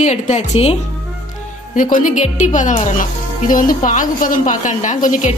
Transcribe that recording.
எடுத்தாச்சு. இது கொஞ்சம் கெட்டி பதம் வரணும். இது வந்து பாகு பதம் பார்க்காண்டாம், கொஞ்சம்.